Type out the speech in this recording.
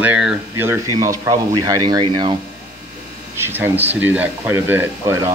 There, the other female's probably hiding right now. She tends to do that quite a bit, but.